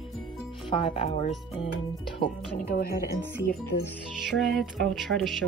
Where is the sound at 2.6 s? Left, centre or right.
Left.